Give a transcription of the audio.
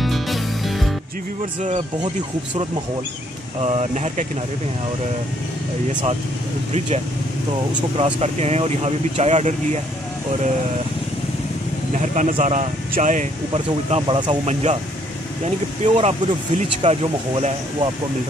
जी viewers, बहुत ही खूबसूरत माहौल नहर के किनारे पे है और ये साथ ब्रिज है तो उसको क्रॉस करके आए हैं और यहाँ पे भी चाय ऑर्डर की है और नहर का नज़ारा, चाय, ऊपर से वो इतना बड़ा सा वो मंजा, यानी कि प्योर आपको जो विलेज का जो माहौल है वो आपको मिल।